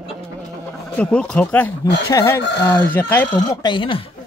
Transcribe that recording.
Tôi bố khẩu cái, một che hết, giờ cái bố một cây thế này.